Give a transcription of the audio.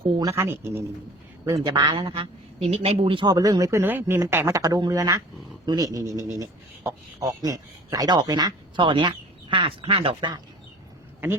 พูนะคะนี่นี่นี่นี่เริ่มจะบานแล้วนะคะนี่ Midnight Blue นี่ชอบเป็นเรื่องเลยเพื่อนเอ้ยนี่มันแตกมาจากกระโดงเรือนะดูนี่นี่นี่นี่นี่ออกออกเนี่ยหลายดอกเลยนะช่อเนี้ยห้าดอกได้ อันนี้